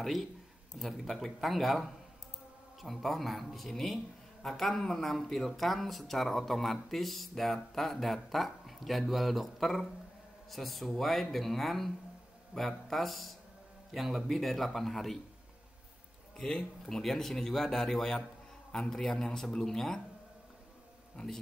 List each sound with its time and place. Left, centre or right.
0.0 s a man's voice: centre
16.3 s speech: left
17.0 s a man's voice: centre